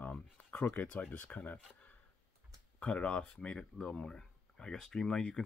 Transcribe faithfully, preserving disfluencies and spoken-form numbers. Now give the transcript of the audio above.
Um, crooked, so I just kinda cut it off, made it a little more, I guess, streamlined, you can.